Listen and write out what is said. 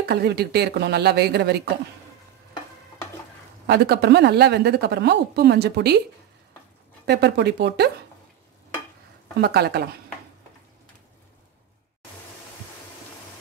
கலரி விட்டுக்கிட்டே இருக்கணும் நல்லா வேகிற வரைக்கும். அதுக்கப்புறமா நல்லா வெந்ததுக்கப்புறமா உப்பு, மஞ்சள் பொடி, பெப்பர் பொடி போட்டு நம்ம கலக்கலாம்.